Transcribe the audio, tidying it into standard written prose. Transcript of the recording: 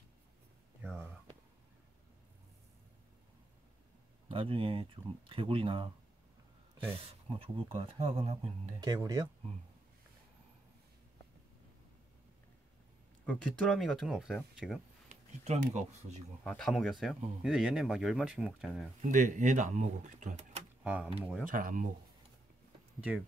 야. 나중에 좀 개구리나 네. 한번 줘볼까 생각은 하고 있는데. 개구리요? 음. 그 귀뚜라미 같은 건 없어요, 지금? 귀뚜라미가 없어 지금. 아, 다 먹였어요? 응. 근데 얘네 막 10마리씩 먹잖아요. 근데 얘도 안 먹어, 귀뚜라미. 아, 안 먹어요? 잘 안 먹어. 이제.